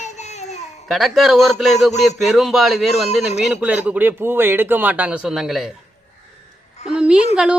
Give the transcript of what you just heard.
கடற்கரை ஓரத்தில் இருக்கக்கூடிய பெரும்பாலும் பேர் வந்து இந்த மீனுக்குள்ளே இருக்கக்கூடிய பூவை எடுக்க மாட்டாங்க சொந்தங்களே. நம்ம மீன் கழுவும்.